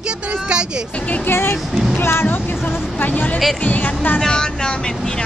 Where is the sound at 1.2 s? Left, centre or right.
Left.